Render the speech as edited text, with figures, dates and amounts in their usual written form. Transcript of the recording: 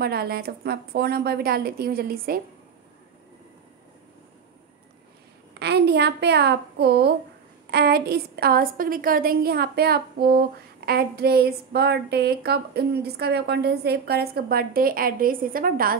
डालना है, तो मैं फ़ोन नंबर भी डाल देती हूँ जल्दी से। एंड यहाँ पे आपको ऐड इस पर क्लिक कर देंगे। यहाँ पे आपको एड्रेस, बर्थडे, कब जिसका भी आप कॉन्टेक्ट सेव करें उसका बर्थडे, एड्रेस, ये सब आप डाल।